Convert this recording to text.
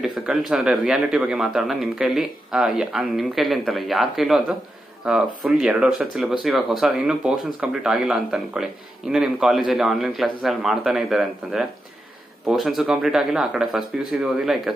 Difficult. ಅಂದರೆ reality ಬಗ್ಗೆ ಮಾತಾಡೋಣ. ನಿಮ್ಮ ಕೈಲಿ ಅಂತಲ್ಲ, ಯಾರ ಕೈಲೂ ಅದು ಫುಲ್ 2 ವರ್ಷದ ಸಿಲೆಬಸ್. ಇವಾಗ ಹೊಸ ಇನ್ನೂ ಪೋರ್ಷನ್ಸ್ ಕಂಪ್ಲೀಟ್ ಆಗಿಲ್ಲ ಅಂತ ಅನ್ಕೊಳ್ಳಿ. ಇನ್ನು ನಿಮ್ಮ ಕಾಲೇಜಲ್ಲಿ ಆನ್ಲೈನ್ ಕ್ಲಾಸಸ್ ಎಲ್ಲ ಮಾಡ್ತಾನೆ ಇದ್ದಾರೆ ಅಂತಂದ್ರೆ ಪೋರ್ಷನ್ಸು ಕಂಪ್ಲೀಟ್ ಆಗಿಲ್ಲ, ಆ ಕಡೆ ಫಸ್ಟ್ PUC ಓದಿಲ್ಲ, ಈ.